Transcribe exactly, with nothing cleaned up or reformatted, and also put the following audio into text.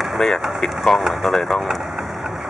ไม่อยากปิดกล้องก็เลยต้อง